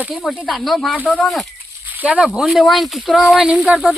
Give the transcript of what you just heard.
મોટી મોટી તાંધો ફાડતો હતો ને ત્યાં તો ભૂંડ હોય ને કૂતરો હોય ને એમ કરતો હતો.